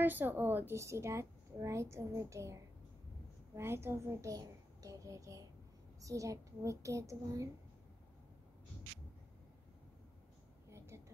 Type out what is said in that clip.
So old. You see that? Right over there. Right over there. There, there, there. See that wicked one? Yeah, that.